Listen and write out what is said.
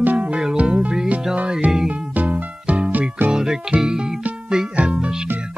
We'll all be dying. We've got to keep the atmosphere.